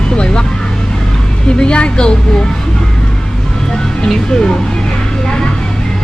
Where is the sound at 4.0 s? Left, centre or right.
Centre.